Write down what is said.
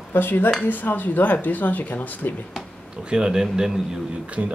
But she like this house, you don't have this one, she cannot sleep. Eh. Okay lah, then you clean.